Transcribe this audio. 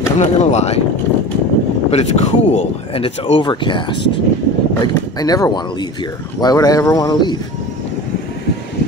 I'm not gonna lie. But it's cool and it's overcast. Like, I never want to leave here. Why would I ever want to leave?